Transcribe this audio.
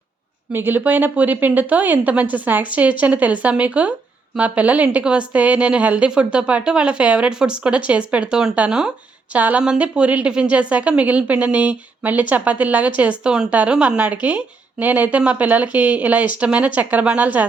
మిగిలిపోయిన పూరి పిండితో ఇంత మంచి స్నాక్స్ చేయొచ్చని తెలుసా మీకు? మా పిల్లలు ఇంటికి వస్తే నేను హెల్తీ ఫుడ్తో పాటు వాళ్ళ ఫేవరెట్ ఫుడ్స్ కూడా చేసి పెడుతూ ఉంటాను. చాలామంది పూరీలు టిఫిన్ చేశాక మిగిలిన పిండిని మళ్ళీ చపాతీల్లాగా చేస్తూ ఉంటారు మర్నాడికి. నేనైతే మా పిల్లలకి ఇలా ఇష్టమైన చక్కెర బాణాలు చేస్తాను.